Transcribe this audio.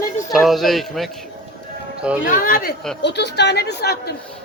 Taze ekmek. Taze ekmek. İlhan abi Heh. 30 tane bir sattım.